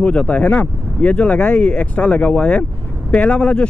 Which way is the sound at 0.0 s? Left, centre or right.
Left.